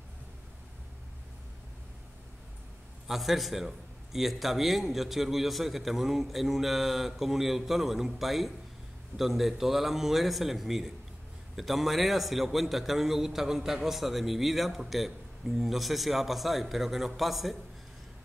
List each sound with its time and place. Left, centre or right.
3.1 s a man's voice: centre